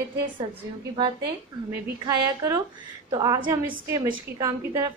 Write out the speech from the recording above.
थे सब्जियों की बातें, हमें भी खाया करो। तो आज हम इसके मश्की काम की तरफ।